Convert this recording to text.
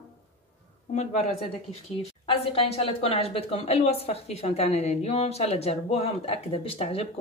ومن برا زاده كيف كيف. أصدقائي ان شاء الله تكون عجبتكم الوصفة خفيفة نتاعنا لليوم، ان شاء الله تجربوها، متأكدة باش تعجبكم.